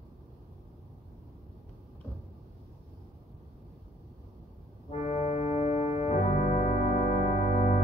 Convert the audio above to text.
(no speech)